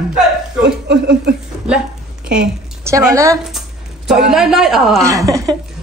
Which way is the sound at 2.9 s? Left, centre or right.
Centre.